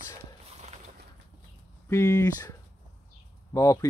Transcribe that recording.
Peas, more peas.